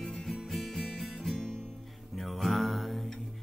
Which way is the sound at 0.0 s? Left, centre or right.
Centre.